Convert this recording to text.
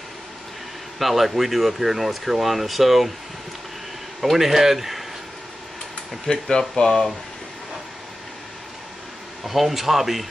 Not like we do up here in North Carolina. So I went ahead and picked up a Holmes Hobby.